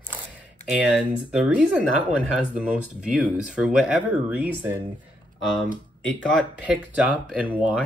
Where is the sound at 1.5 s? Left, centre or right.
Centre.